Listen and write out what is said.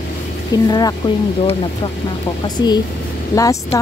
Kinrack ko yung door, nag-crack na ako. Kasi last time,